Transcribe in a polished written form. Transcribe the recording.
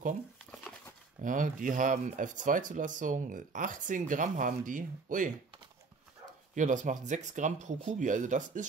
Ja, die haben F2-Zulassung, 18 Gramm haben die. Ui. Ja, das macht 6 Gramm pro Kubi. Also das ist